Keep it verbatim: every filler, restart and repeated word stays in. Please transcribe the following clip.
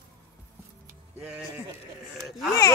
Yeah. Yeah.